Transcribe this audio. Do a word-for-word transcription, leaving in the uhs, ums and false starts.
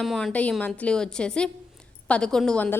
అంటే ఈ మంత్లీ వచ్చేసి పదకొండు వందల.